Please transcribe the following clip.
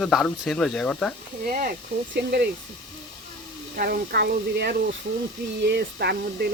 দারুণ সেন্ট হয়েছে কথা। হ্যাঁ, খুব সেন্ট বেরিয়েছে, কারণ কালো জিরা, রসুন, পেঁয়াজ, তার মধ্যে।